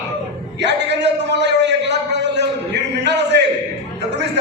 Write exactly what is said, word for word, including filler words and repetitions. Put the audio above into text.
या ठिकाणी जर तुम्हाला एवढं एक लाख लीड मिळणार असेल तर तुम्ही.